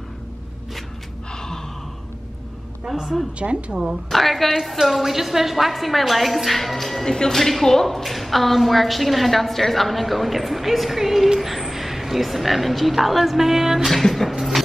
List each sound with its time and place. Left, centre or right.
1.3 s gasp: centre
3.3 s a woman's voice: right
4.1 s a woman's voice: centre
14.3 s a sound: centre